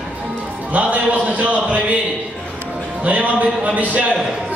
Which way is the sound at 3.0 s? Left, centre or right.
Right.